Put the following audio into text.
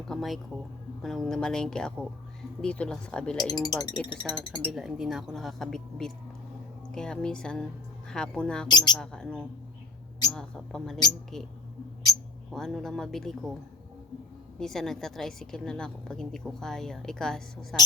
Kamay ko, nung namalengke ako, dito lang sa kabila yung bag. Ito sa kabila, hindi na ako nakakabitbit. Kaya minsan, hapon na ako nakakapamalengke. Kung ano lang mabili ko. Minsan nagta-tricycle na lang ako pag hindi ko kaya. Eh kaso,